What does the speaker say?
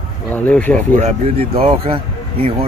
Valeu, chefia. Procurar Bill de Doca, encontra.